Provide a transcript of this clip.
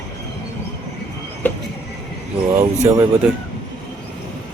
જો આવું છે ભાઈ બધું.